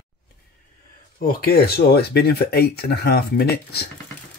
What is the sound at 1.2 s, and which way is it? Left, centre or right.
Speech, left.